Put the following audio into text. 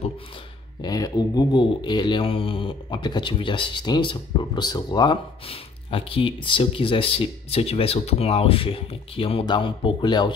O Google, ele é um aplicativo de assistência para o celular. Aqui, se eu quisesse, se eu tivesse o Toon Launcher, aqui ia mudar um pouco o layout.